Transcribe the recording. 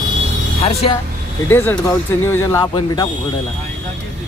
हर्षा, हे डेझर्ट बाउलचं नियोजनला आपण बी टाकू कडेला.